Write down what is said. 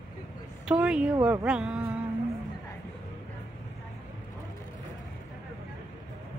Tour you around.